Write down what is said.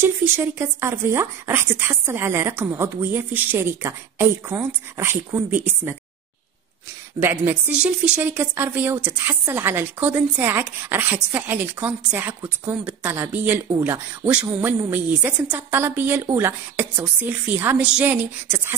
في شركة أرفيا راح تتحصل على رقم عضوية في الشركة، أي compte راح يكون باسمك. بعد ما تسجل في شركة أرفيا وتتحصل على الكود نتاعك، راح تفعل ال compte تاعك وتقوم بالطلبية الأولى. واش هما المميزات نتاع الطلبية الأولى؟ التوصيل فيها مجاني، تتحصل.